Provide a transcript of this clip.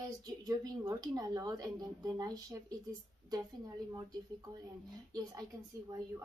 Yes, you've been working a lot, and then the night shift, it is definitely more difficult. And yes, I can see why you